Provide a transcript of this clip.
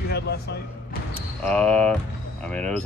You had last night? I mean, it was.